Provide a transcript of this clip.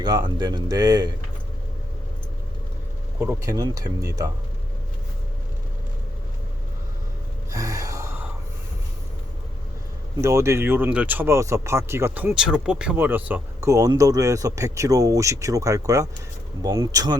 안 되는데 그렇게는 됩니다. 근데 어디 요런 데를 쳐박아서 바퀴가 통째로 뽑혀버렸어. 그 언더로에서 100km, 50km 갈 거야? 멍청한.